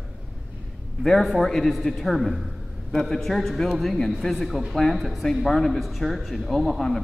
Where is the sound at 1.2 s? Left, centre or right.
Centre.